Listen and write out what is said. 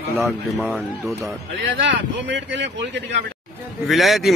Lakh demand, 2 दांत। 2 minute के लिए खोल के दिखा। विलायती।